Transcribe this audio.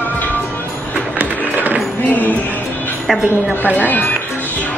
Tabingin na pala.